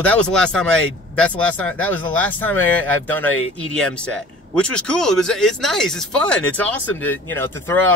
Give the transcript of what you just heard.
That was the last time I've done a EDM set, which was cool. It's nice. It's fun. It's awesome to throw out.